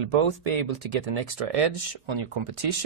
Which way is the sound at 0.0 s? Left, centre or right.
Right.